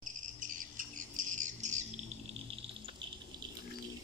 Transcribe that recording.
(no speech)